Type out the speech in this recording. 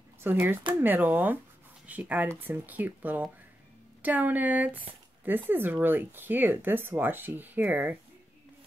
So here's the middle. She added some cute little donuts. This is really cute, this washi here.